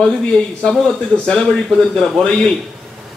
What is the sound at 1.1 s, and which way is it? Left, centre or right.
A man's voice, centre.